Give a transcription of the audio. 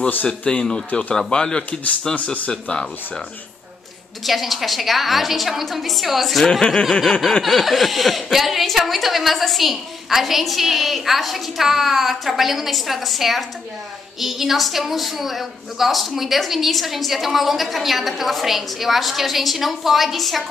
Você tem no teu trabalho, a que distância você está, você acha? Do que a gente quer chegar? A gente é muito ambicioso. E a gente é muito, mas assim, a gente acha que está trabalhando na estrada certa. E nós temos, eu gosto muito, desde o início a gente dizia, tem uma longa caminhada pela frente. Eu acho que a gente não pode se